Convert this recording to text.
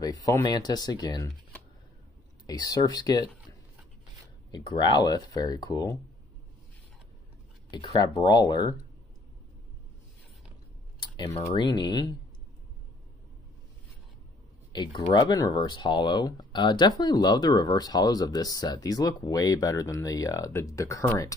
A Fomantis again, a Surskit, a Growlithe, very cool, a Crabrawler, a Mareanie, a Grubbin reverse holo. Definitely love the reverse holos of this set. These look way better than the current